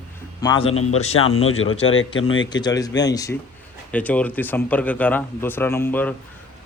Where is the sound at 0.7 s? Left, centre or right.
Left.